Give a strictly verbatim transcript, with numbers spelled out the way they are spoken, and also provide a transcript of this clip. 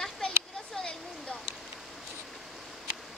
Más peligroso del mundo.